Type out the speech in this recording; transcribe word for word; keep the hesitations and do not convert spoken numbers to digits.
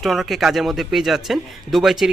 স্টোনওয়ার্কের কাজের মধ্যে পেয়ে যাচ্ছেন দুবাই চেরি।